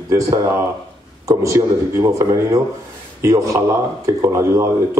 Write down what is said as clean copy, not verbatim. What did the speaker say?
De esa comisión de ciclismo femenino, y ojalá que con la ayuda de